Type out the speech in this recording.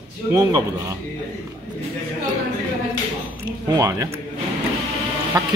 홍어인가 보다. 홍어 아니야?